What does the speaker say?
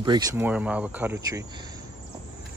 Break some more of my avocado tree.